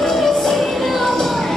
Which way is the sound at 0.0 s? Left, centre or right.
Centre.